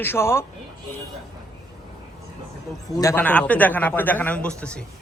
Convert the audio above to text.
সহ। দেখান, আপনি দেখান, আপনি দেখান, আমি বুঝতেছি।